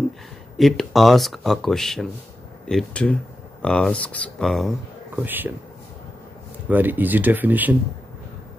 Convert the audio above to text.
It asks a question. It asks a question. Very easy definition.